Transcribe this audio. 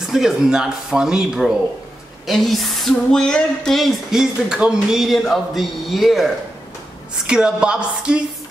This nigga's not funny, bro. And he swear thinks he's the comedian of the year. Skibobski.